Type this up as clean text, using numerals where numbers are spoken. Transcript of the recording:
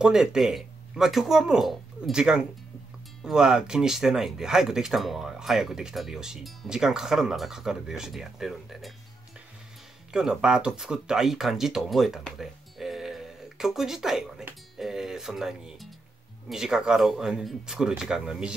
こねて、まあ曲はもう時間は気にしてないんで、早くできたもんは早くできたでよし、時間かかるならかかるでよしでやってるんでね。今日のはバーッと作って、あ、いい感じと思えたので、曲自体はね、そんなに短かろう、作る時間が短